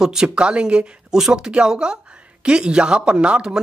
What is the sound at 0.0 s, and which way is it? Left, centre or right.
Speech, centre.